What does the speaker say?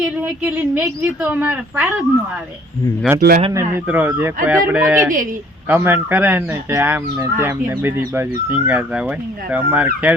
હેકેલીને મેકવી તો અમારે પાર જ ન આવે. એટલે હે ને મિત્રો, જે કોઈ આપણે અધર મૂકી દેવી. કમેન્ટ કરે ને કે આમ ને તેમ ને બધી બાજુ ટીંગાતા હોય, તો અમારે ખેડૂત.